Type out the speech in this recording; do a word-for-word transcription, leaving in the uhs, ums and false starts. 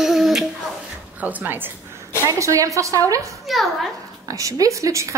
Grote meid. Kijk eens, wil jij hem vasthouden? Ja hoor. Alsjeblieft, Luxie gaat.